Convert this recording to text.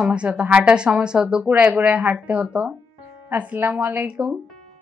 সমস্যা হতো, হাঁটার সমস্যা হতো, কুড়ায় কুড়ায় হাঁটতে হতো। আসসালামু আলাইকুম।